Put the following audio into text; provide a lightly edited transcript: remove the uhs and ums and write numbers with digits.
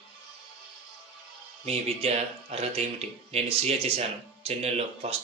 మీ విద్యా అర్హత ఏమిటి? నేను సీఏ చేశాను. చెన్నైలో ఫస్ట్.